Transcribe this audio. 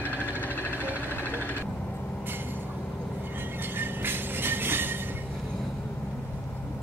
(no speech)